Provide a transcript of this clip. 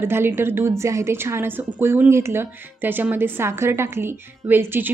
अर्धा लिटर दूध जे आहे ते छान असं उकळवून घेतलं, त्याच्यामध्ये साखर टाकली, वेलचीची.